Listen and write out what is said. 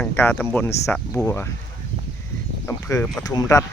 งกาตำบลสะบัว อำเภอปทุมรัฐ